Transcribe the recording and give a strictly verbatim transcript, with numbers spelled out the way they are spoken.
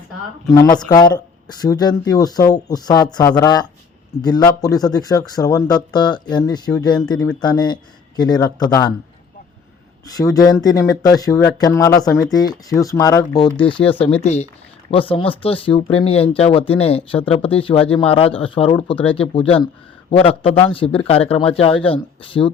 नमस्कार. शिवजयंती उत्सव उत्साहात साजरा. जिल्हा पोलीस अधीक्षक श्रवण दत्त यांनी शिवजयंती निमित्ताने केले रक्तदान. शिवजयंतीनिमित्त शिवव्याख्यानमाला समिती, शिवस्मारक बहुउद्देशीय समिती व समस्त शिवप्रेमी यांच्या वतीने छत्रपती शिवाजी महाराज अश्वारूढ पुतळ्याचे पूजन व रक्तदान शिबिर कार्यक्रमाचे आयोजन शिव.